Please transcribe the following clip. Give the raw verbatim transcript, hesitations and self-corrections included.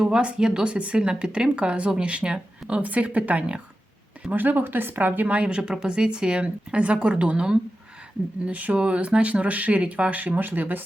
У вас є досить сильна підтримка зовнішня в цих питаннях. Можливо, хтось справді має вже пропозиції за кордоном, що значно розширить ваші можливості.